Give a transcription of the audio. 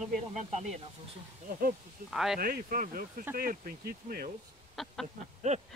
Och be dem vänta nedanför så. Ja, precis. Nej. Nej, fan, vi har första hjälpen-kit med oss.